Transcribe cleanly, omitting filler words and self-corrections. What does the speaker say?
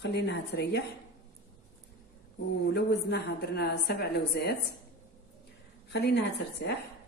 خليناها تريح ولوزناها، درنا 7 لوزات، خليناها ترتاح.